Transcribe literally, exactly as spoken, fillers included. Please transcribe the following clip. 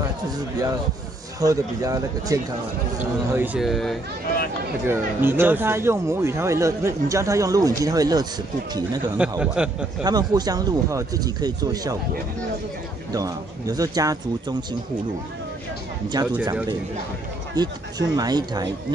就是比较喝的比较那个健康啊，就是喝一些那个。你教他用母语，他会乐；不是你教他用录影机，他会乐此不疲，那个很好玩。他们互相录后，自己可以做效果，你懂吗？有时候家族中心互录，你家族长辈一去买一台。